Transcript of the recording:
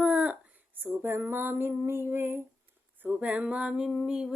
ဆိုပန်မာမိမိဝေဆိုပန်မာမိမိဝ